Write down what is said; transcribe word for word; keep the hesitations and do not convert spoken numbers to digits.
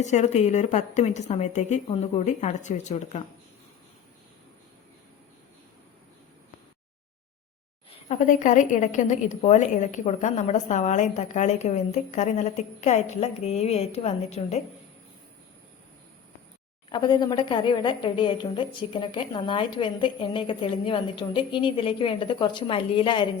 ചെറു തീയിലൊരു പത്ത് മിനിറ്റ് സമയത്തേക്ക് ഒന്നുകൂടി അടച്ചു വെച്ച് കൊടുക്കാം. അപ്പോൾ അതേ കറി ഇടയ്ക്കൊന്ന് ഇതുപോലെ ഇളക്കി കൊടുക്കാം. നമ്മുടെ സവാളയും തക്കാളിയൊക്കെ വെന്ത് കറി നല്ല തിക്കായിട്ടുള്ള ഗ്രേവി ആയിട്ട് വന്നിട്ടുണ്ട്. അപ്പോൾ ഇത് നമ്മുടെ കറി ഇവിടെ റെഡി ആയിട്ടുണ്ട്. ചിക്കനൊക്കെ നന്നായിട്ട് വെന്ത് എണ്ണയൊക്കെ തെളിഞ്ഞ് വന്നിട്ടുണ്ട്. ഇനി ഇതിലേക്ക് വേണ്ടത് കുറച്ച് മല്ലിയില അരിഞ്ഞ്.